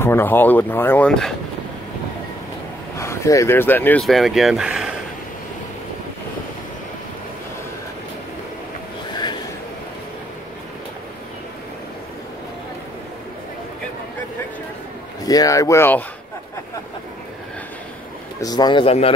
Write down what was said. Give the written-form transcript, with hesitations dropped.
Corner of Hollywood and Highland. Okay, there's that news van again. Yeah, I will. As long as I'm not